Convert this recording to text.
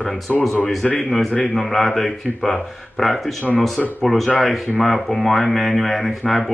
Francozov, izredno, izredno mlada ekipa. Praktično na vseh položajih imajo po mojem mnenju enih najbolj.